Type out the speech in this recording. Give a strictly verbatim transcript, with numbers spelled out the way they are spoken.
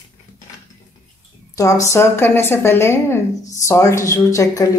तो आप सर्व करने से पहले सॉल्ट जरूर चेक कर लीजिए।